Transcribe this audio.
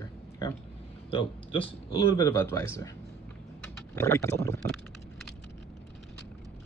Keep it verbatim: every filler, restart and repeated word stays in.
Okay, so just a little bit of advice there.